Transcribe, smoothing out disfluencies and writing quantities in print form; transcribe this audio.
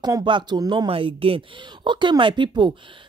Come back to normal again. Okay, my people.